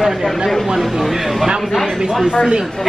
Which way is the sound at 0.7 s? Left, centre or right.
Centre.